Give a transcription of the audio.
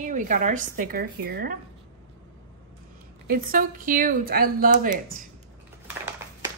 We got our sticker here. It's so cute. I love it.